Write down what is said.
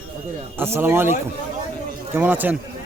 আসসালামু আলাইকুম, কেমন আছেন?